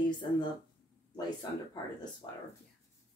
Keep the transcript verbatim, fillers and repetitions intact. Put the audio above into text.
And the lace under part of the sweater.